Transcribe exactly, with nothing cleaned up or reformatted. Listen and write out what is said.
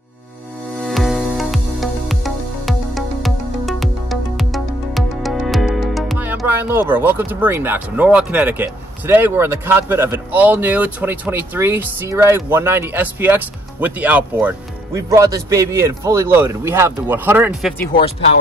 Hi, I'm Brian Lober. Welcome to MarineMax from Norwalk, Connecticut. Today we're in the cockpit of an all-new twenty twenty-three Sea Ray one ninety S P X with the outboard. We brought this baby in fully loaded. We have the one hundred fifty horsepower.